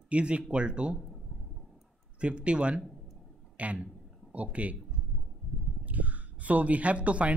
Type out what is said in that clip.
Is equal to 51n. Okay, so we have to find